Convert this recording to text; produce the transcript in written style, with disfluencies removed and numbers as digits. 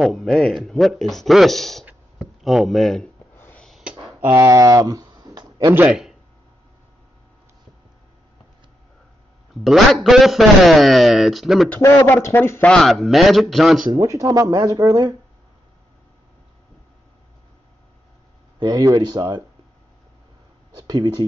Oh man, what is this? Oh man. MJ. Black Gold Feds, number 12 out of 25, Magic Johnson. What you talking about Magic earlier? Yeah, you already saw it. It's PVT.